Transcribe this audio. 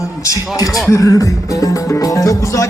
Çek götür beni. Çok uzak.